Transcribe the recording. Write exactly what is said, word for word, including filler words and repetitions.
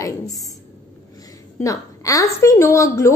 Lines. Now, as we know, a glow